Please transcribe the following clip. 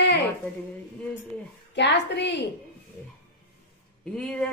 ମତେ ଟିକେ ଇଏ। କ୍ୟା ସ୍ତ୍ରୀ? ଇରେ।